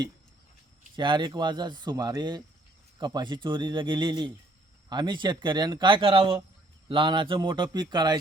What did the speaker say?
4-1 वाजा सुमारे कपाशी चोरीला गेलेली. आम्ही शेतकऱ्यांना काय करावं? लहानाचं मोठं पीक करायचं.